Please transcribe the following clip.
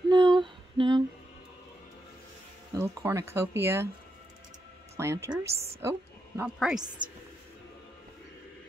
No, no. Little cornucopia planters. Oh, not priced.